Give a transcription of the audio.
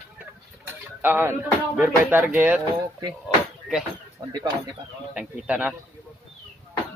Verify target. Okay. Okay. Konti pa, konti pa. Kitang kita na.